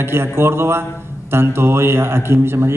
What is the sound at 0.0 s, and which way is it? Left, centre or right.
A man's voice, right.